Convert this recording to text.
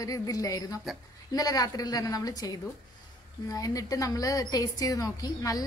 ഒരു ഇതില്ലായിരുന്നു. അപ്പം ഇന്നലെ രാത്രിയിൽ തന്നെ നമ്മൾ ചെയ്തു. എന്നിട്ട് നമ്മൾ ടേസ്റ്റ് ചെയ്ത് നോക്കി. നല്ല